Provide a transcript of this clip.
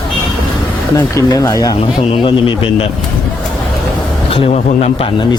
นั่งกินได้หลายอย่างเนาะตรงนู้นก็จะมีเป็นแบบ เขาเรียกว่าพวกน้ำปั่นนะมี